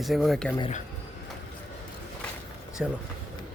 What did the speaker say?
हे बघा कॅमेरा. चलो.